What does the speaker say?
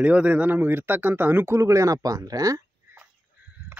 ಬೆಳೆಯೋದ್ರಿಂದ ನಮಗೆ ಇರ್ತಕ್ಕಂಥ ಅನುಕೂಲಗಳೇನಪ್ಪ ಅಂದರೆ.